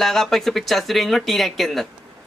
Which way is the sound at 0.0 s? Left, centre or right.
Centre.